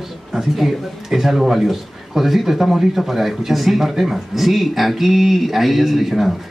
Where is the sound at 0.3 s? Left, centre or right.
Centre.